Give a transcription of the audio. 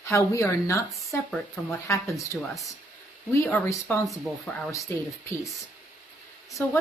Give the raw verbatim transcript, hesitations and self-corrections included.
How we are not separate from what happens to us. We are responsible for our state of peace. So what